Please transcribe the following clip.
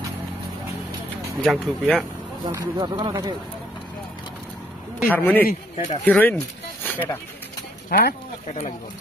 Jangthu ya. Jangthu ya, dukan thake. Harmony. Heroin. Ha?